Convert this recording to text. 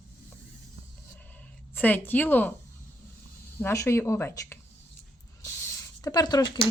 Це тіло нашої овечки. Тепер трошки.